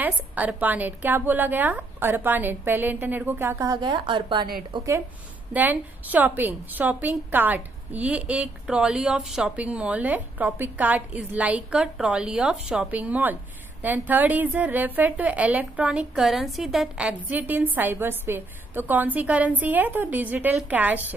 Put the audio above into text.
As ARPANET. क्या बोला गया? ARPANET. पहले इंटरनेट को क्या कहा गया? ARPANET. Okay, then shopping cart, ये एक trolley of shopping mall है। Shopping cart is like a trolley of shopping mall. Then third is refer to electronic currency that exist in cyber space. तो कौन सी currency है? तो digital cash.